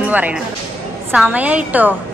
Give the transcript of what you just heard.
പറയണത്. സമയായിട്ടോ?